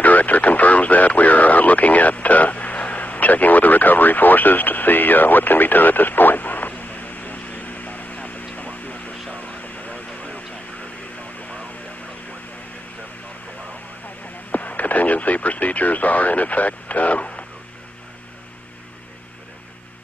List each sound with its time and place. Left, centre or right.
0.0 s radio: left
9.3 s vehicle: left
14.5 s radio: left